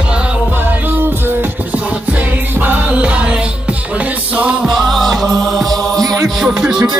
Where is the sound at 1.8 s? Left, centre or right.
Centre.